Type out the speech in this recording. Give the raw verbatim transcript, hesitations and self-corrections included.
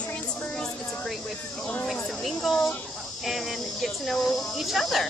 Transfers. It's a great way for people to mix and mingle and get to know each other.